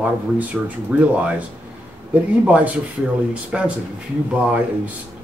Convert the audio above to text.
Lot of research realized that e-bikes are fairly expensive. If you buy a